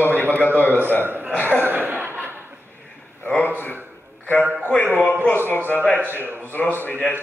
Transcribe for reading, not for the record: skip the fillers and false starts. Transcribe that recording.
Не подготовился. Вот какой бы вопрос мог задать взрослый дядька?